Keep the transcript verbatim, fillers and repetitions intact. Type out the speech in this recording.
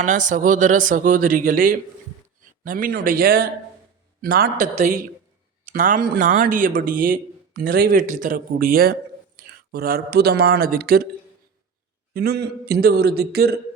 சகோதர சகோதரிகளே, நம்மினுடைய நாட்டத்தை நாம் நாடியபடியே நிறைவேற்றி தரக்கூடிய ஒரு அற்புதமான திக்ர். இன்னும் இந்த ஒரு திக்ர்.